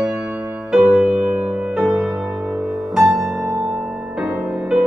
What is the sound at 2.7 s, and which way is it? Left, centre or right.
Music, centre.